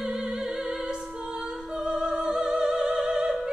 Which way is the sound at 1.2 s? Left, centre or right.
Centre.